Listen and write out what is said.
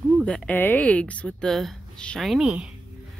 Ooh, the eggs with the shiny.